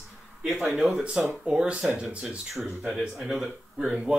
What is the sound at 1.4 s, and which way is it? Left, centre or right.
Speech, centre.